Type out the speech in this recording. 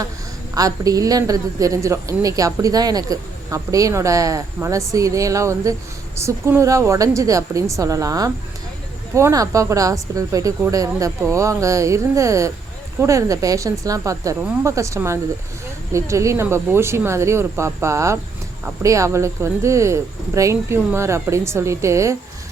அப்படி இல்லைன்றது தெரிஞ்சிடும். இன்றைக்கி அப்படி தான் எனக்கு அப்படியே என்னோடய மனசு இதையெல்லாம் வந்து சுக்குநூறாக உடஞ்சுது அப்படின்னு சொல்லலாம். போன அப்பா கூட ஹாஸ்பிட்டல் போயிட்டு கூட இருந்தப்போ அங்கே கூட இருந்த பேஷண்ட்ஸ்லாம் பார்த்தேன், ரொம்ப கஷ்டமாக இருந்தது. லிட்ரலி நம்ம போஷி மாதிரி ஒரு பாப்பா, அப்படியே அவளுக்கு வந்து பிரெயின் டியூமர் அப்படின்னு சொல்லிட்டு.